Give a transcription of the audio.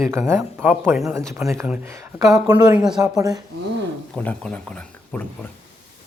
இருக்காங்க. பாப்பா என்ன லஞ்ச் பண்ணியிருக்காங்க. அக்கா கொண்டு வரீங்களா சாப்பாடு? கொண்டாங்க கொண்டாங்க கொண்டாங்க, போடுங்க போடுங்க.